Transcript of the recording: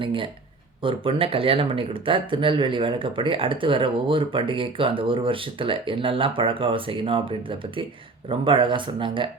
நீங்கள் ஒரு பொண்ணை கல்யாணம் பண்ணி கொடுத்தா திருநெல்வேலி வழக்கப்படி அடுத்து வர ஒவ்வொரு பண்டிகைக்கும் அந்த ஒரு வருஷத்தில் என்னெல்லாம் பழக்கம் செய்யணும் அப்படின்றத பற்றி ரொம்ப அழகாக சொன்னாங்க.